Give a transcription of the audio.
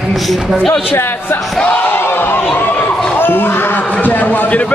Let's go, Chad. Get it.